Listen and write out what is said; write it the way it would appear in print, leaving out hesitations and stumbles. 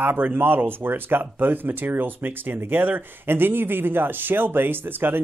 Hybrid models where it's got both materials mixed in together. And then you've even got shell base that's got a